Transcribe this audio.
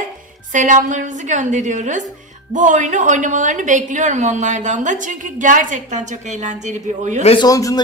Selamlarımızı gönderiyoruz. Bu oyunu oynamalarını bekliyorum onlardan da. Çünkü gerçekten çok eğlenceli bir oyun. Ve sonucunda